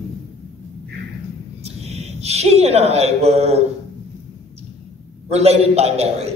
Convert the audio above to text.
She and I were related by marriage.